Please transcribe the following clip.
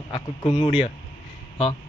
Aku tunggu dia. Ha.